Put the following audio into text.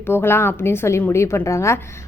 போகலாம் அப்படின்னு சொல்லி முடிவு பண்ணுறாங்க.